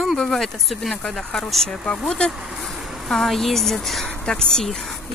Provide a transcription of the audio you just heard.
Бывает, особенно когда хорошая погода, ездят такси.